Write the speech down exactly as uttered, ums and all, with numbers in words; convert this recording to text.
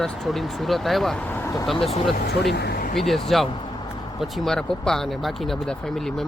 છોડીને સુરત આવ્યા તો તમે સુરત છોડીને વિદેશ જાઓ. પછી મારા પપ્પા અને બાકીના બધા ફેમિલી.